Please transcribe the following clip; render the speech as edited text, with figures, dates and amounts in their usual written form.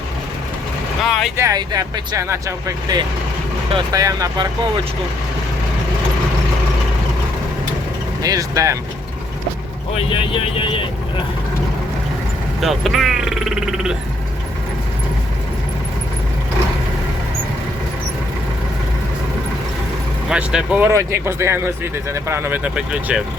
А, йде, йде, пече, почав пекти. То стаємо на парковочку. І ждем. Ой-ой-ой-ой-ой. Так. Бачите, поворотник постійно світиться, неправильно, видно, підключив.